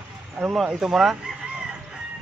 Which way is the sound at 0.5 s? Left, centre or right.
Centre.